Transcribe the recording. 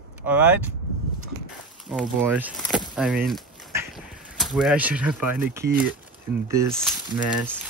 All right. Oh boys, I mean, where should I find a key in this mess?